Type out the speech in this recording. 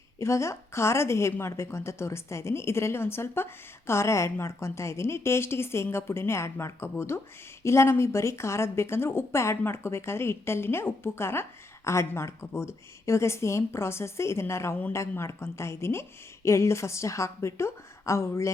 ಇವಾಗ ಖಾರದ ಹೇಗೆ ಮಾಡಬೇಕು ಅಂತ ತೋರಿಸ್ತಾ ಇದ್ದೀನಿ. ಇದರಲ್ಲಿ ಒಂದು ಸ್ವಲ್ಪ ಖಾರ ಆ್ಯಡ್ ಮಾಡ್ಕೊತಾ ಇದ್ದೀನಿ. ಟೇಸ್ಟಿಗೆ ಶೇಂಗಾ ಪುಡಿನೂ ಆ್ಯಡ್ ಮಾಡ್ಕೋಬೋದು. ಇಲ್ಲ ನಮಗೆ ಬರೀ ಖಾರದ ಬೇಕಂದ್ರೆ ಉಪ್ಪು ಆ್ಯಡ್ ಮಾಡ್ಕೋಬೇಕಾದ್ರೆ ಹಿಟ್ಟಲ್ಲಿನೇ ಉಪ್ಪು ಖಾರ ಆ್ಯಡ್ ಮಾಡ್ಕೋಬೋದು. ಇವಾಗ ಸೇಮ್ ಪ್ರಾಸೆಸ್ ಇದನ್ನು ರೌಂಡಾಗಿ ಮಾಡ್ಕೊತಾ ಇದ್ದೀನಿ. ಎಳ್ಳು ಫಸ್ಟ್ ಹಾಕಿಬಿಟ್ಟು ಆ ಉಳ್ಳೆ.